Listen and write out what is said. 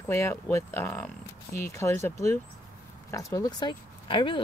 Layout with the colors of blue. That's what it looks like. I really